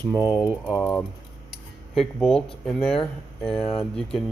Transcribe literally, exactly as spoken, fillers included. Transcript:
Small um, hick bolt in there, and you can